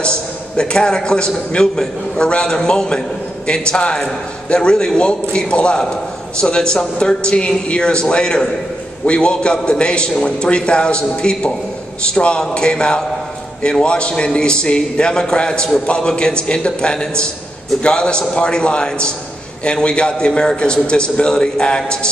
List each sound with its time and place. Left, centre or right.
0.0 s a man's voice: centre